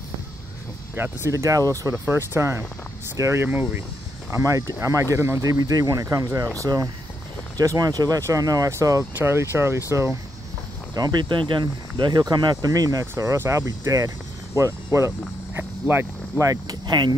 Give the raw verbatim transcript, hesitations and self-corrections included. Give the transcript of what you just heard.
Got to see The Gallows for the first time. Scary movie. I might, I might get it on D V D when it comes out. So, just wanted to let y'all know I saw Charlie Charlie. So, don't be thinking that he'll come after me next, or else I'll be dead. What, what, like, like hang.